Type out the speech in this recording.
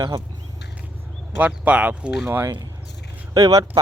นะครับ วัดป่าภูน้อย เอ้ยวัดป่า